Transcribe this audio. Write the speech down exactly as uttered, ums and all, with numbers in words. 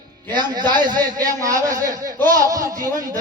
કેમ જાય છે, કેમ આવે છે, તો આપણું જીવન.